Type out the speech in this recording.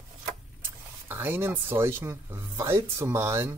Einen solchen Wald zu malen.